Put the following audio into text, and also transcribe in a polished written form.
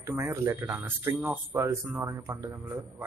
Related ആണ്. String of pearls എന്ന് പറഞ്ഞ പണ്ട് നമ്മൾ